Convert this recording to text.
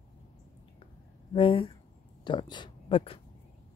Ve 4. Bakın.